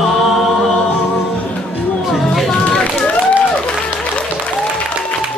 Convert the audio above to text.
谢谢。